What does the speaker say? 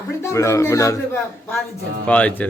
அப்படித்தான் பாதிச்சது. பாதிச்சது.